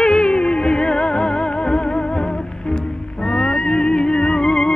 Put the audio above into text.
Adiós.